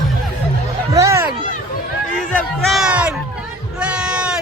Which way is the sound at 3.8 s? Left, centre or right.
Centre.